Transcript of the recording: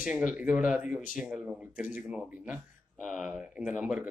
இதை விட அதிக விஷயங்கள் உங்களுக்கு தெரிஞ்சுக்கணும் அப்படின்னா இந்த நம்பருக்கு.